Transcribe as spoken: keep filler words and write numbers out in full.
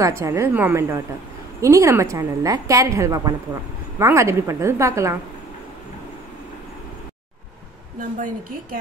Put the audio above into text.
Channel mom and daughter. இன்றைக்கி நம்ம சேனலில் கேரட் ஹல்வா பண்ண போகிறோம். வாங்க அது எப்படி பண்ணுறது பார்க்கலாம். நம்ம இன்னைக்கு.